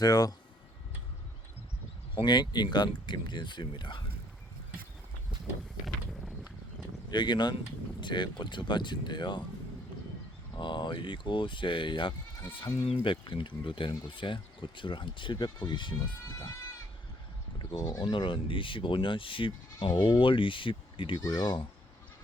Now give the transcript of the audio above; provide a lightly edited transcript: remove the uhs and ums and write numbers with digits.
안녕하세요. 홍행인간 김진수입니다. 여기는 제 고추밭인데요. 이곳에 약 한 300평 정도 되는 곳에 고추를 한 700포기 심었습니다. 그리고 오늘은 25년 5월 20일이고요.